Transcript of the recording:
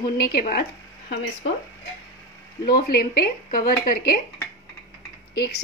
भूनने के बाद हम इसको लो फ्लेम पे कवर करके 1 से